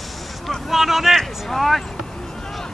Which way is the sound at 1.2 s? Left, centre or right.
Centre.